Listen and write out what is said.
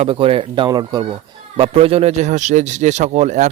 করে ডাউনলোড করব বা প্রয়োজনীয় যে সকল অ্যাপস।